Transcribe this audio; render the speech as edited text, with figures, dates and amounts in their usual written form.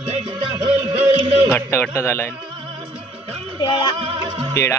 घट्ट घट्ट झालाय. पेढा. पेढा.